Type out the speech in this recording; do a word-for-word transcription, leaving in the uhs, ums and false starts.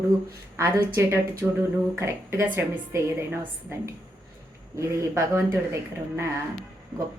అది వచ్చేటట్టు చూడు. నువ్వు కరెక్ట్గా శ్రమిస్తే ఏదైనా వస్తుందండి. ఇది భగవంతుడి దగ్గర ఉన్న గొప్ప.